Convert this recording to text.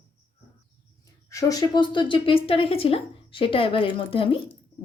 সর্ষে পোস্তর যে পেস্টটা রেখেছিলাম সেটা এবার এর মধ্যে আমি